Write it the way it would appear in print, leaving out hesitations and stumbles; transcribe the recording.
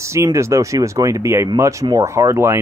Seemed as though she was going to be a much more hardline